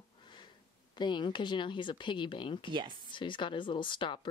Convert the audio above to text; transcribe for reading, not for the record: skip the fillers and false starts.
thing, because you know he's a piggy bank. Yes. So he's got his little stopper.